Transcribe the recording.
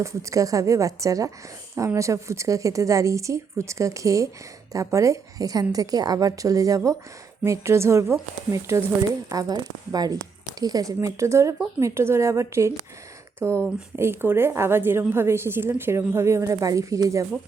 ফুচকা খাবে বাচ্চারা, তো আমরা সব ফুচকা খেতে দাঁড়িয়েছি। ফুচকা খেয়ে তারপরে এখান থেকে আবার চলে যাব, মেট্রো ধরবো, মেট্রো ধরে আবার বাড়ি। ঠিক আছে, মেট্রো ধরবো, মেট্রো ধরে আবার ট্রেন। তো এই করে আবার যেরমভাবে এসেছিলাম সেরমভাবেই আমরা বাড়ি ফিরে যাব।